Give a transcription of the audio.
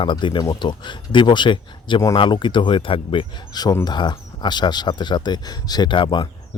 সারাদিনের মতো। দিবসে যেমন আলোকিত হয়ে থাকবে, সন্ধ্যা আসার সাথে সাথে সেটা আবার।